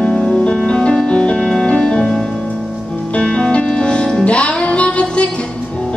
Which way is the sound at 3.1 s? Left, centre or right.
Left.